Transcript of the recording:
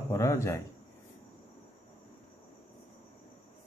করা যায়।